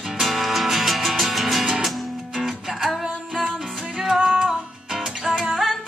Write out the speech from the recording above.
Now I run down the flicker hall like a